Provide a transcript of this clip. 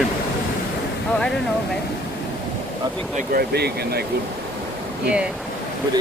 Oh, I don't know, but I think they grow big and they're good. Yeah. Good.